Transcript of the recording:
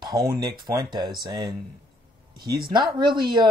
Pwn Nick Fuentes, and he's not really